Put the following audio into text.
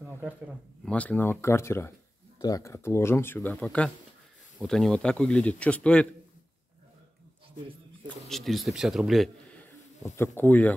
Масляного картера. Так, отложим сюда пока. Вот они вот так выглядят. Что стоит? 450 рублей. Вот такую.